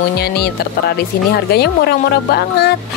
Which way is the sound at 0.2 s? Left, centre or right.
Left.